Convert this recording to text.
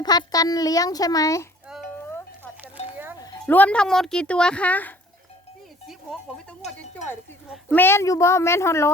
ผัดกันเลี้ยงใช่ไหม เออ ผัดกันเลี้ยง รวมทั้งหมดกี่ตัวคะ 46 ผมมีแต่งวดจ่อยๆ 46 แม่นอยู่บ่ แม่นฮอด